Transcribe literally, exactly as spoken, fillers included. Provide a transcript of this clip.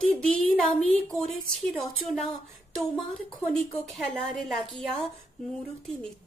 দিন আমি করেছি রচনা তোমার ক্ষণিক খেলার লাগিয়া মূরতি।